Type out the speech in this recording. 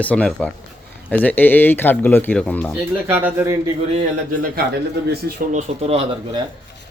পেছনের পাট। এই যে এই খাটগুলো কিরকম দাম? এগুলো খাট আছে রেন্টি করি, এলে জেলে খাট এলে তো বেশি 16-17 হাজার করে।